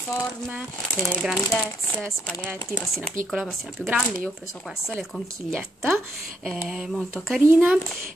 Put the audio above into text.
Forme, grandezze, spaghetti, pastina piccola, pastina più grande. Io ho preso questa, le conchigliette, molto carina.